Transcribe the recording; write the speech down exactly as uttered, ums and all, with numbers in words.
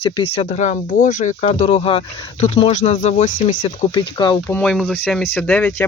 п'ятдесят грам. Боже, яка дорога. Тут можна за вісімдесят купити каву, по-моєму, за сімдесят дев'ять. Я